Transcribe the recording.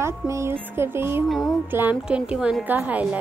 मैं यूज़ कर रही हूँ ग्लैम 21 का हाईलाइट।